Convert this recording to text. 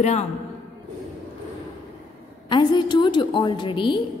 Gram. As I told you already,